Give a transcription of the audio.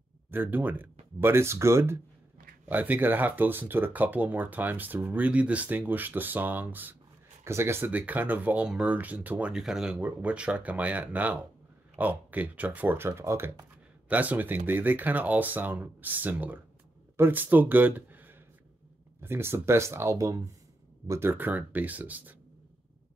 They're doing it. But it's good. I think I'd have to listen to it a couple of more times to really distinguish the songs. Because like I said, they kind of all merged into one. You're kind of going, what track am I at now? Oh, okay, track 4, track 5. Okay. That's the only thing. They kind of all sound similar. But it's still good. I think it's the best album with their current bassist.